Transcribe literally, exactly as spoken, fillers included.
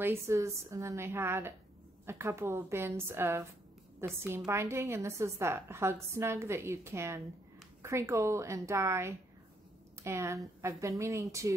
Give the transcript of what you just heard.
Laces, and then they had a couple bins of the seam binding, and this is that HugSnug that you can crinkle and dye. And I've been meaning to